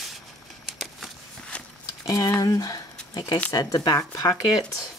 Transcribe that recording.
And like I said, the back pocket.